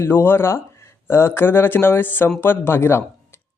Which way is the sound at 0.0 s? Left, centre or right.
Left.